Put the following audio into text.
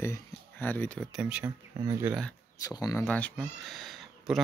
Hər videoda demişəm, ona görə çox ondan danışmıram.